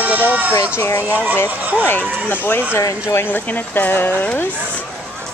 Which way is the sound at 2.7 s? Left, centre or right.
Left.